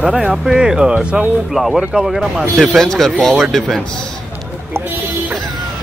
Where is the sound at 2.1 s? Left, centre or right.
Centre.